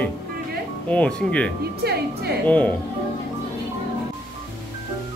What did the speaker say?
그러게. 어, 신기해. 입체야, 입체. 어.